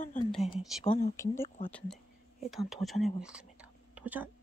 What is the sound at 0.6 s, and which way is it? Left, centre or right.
Speech, centre.